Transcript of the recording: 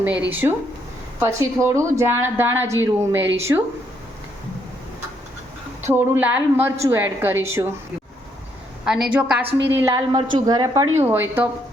ઉમેરીશું. પછી થોડું ધાણા જીરું ઉમેરીશું. થોડું લાલ મરચું એડ કરીશું અને જો કાશ્મીરી લાલ મરચું ઘરે પડ્યું હોય તો.